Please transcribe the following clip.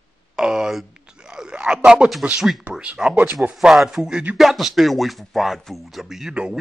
I'm not much of a sweet person. I'm much of a fried food, and you got to stay away from fried foods. I mean, you know,